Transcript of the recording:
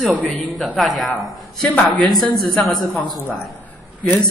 有原因的，大家啊，先把原生质三个字框出来。原。